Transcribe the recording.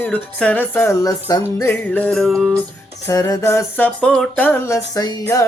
సరసాల సందెళ్లలో సరదా సపోటాల సయ్యా.